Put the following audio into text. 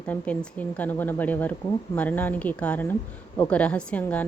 Penicillin కనుగొనబడే వరకు మరణానికి కారణం ఒక రహస్యంగానే.